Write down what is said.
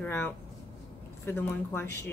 Out for the one question.